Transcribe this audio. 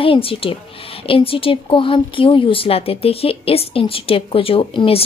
है इंची टेप। इंची टेप को हम क्यों यूज़ लाते हैं? देखिए इस इंची टेप को जो